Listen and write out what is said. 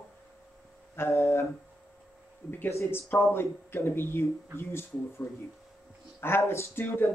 because it's probably going to be useful for you. I have a student.